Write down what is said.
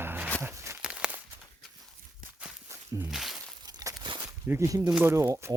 이렇게 힘든 거를.